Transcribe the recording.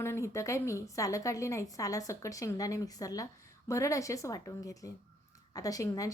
म्हणून इथं काय मी सालं काढली नाही, साला सकट शेंगदाणे मिक्सरला भरड असेच वाटून घेतले. आता शेंगदाणे.